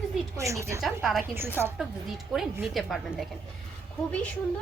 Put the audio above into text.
Visit করে নিতে চান তারা কিন্তু শপটা ভিজিট করে নিতে পারবেন। দেখেন খুবই সুন্দর।